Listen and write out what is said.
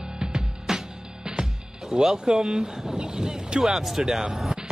Welcome to Amsterdam.